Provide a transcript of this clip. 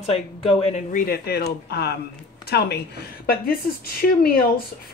I go in and read it, it'll tell me. But this is 2 meals.